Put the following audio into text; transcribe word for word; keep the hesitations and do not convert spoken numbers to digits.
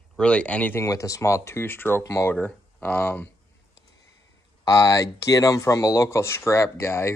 Really anything with a small two-stroke motor. Um, I get them from a local scrap guy.